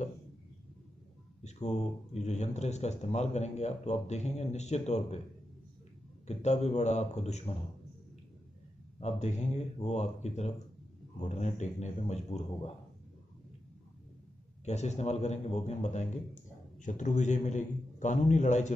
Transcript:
इसको, ये जो यंत्र है इसका इस्तेमाल करेंगे आप तो आप देखेंगे निश्चित तौर पे कितना भी बड़ा आपका दुश्मन हो, आप देखेंगे वो आपकी तरफ घुटने टेकने पे मजबूर होगा। कैसे इस्तेमाल करेंगे वो भी हम बताएंगे। शत्रु विजय मिलेगी, कानूनी लड़ाई।